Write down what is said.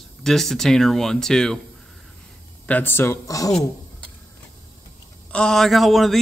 Disc detainer one too. That's so, oh, I got one of